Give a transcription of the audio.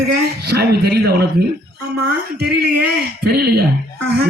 சாமி தெரியுதா உனக்கு? ஆமா, தெரியலையே. தெரியலையா? ஆஹா.